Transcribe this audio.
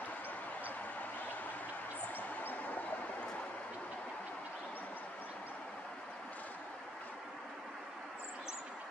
(no speech)